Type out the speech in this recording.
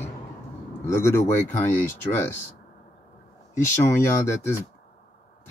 Look at the way Kanye's dressed. He's showing y'all that this.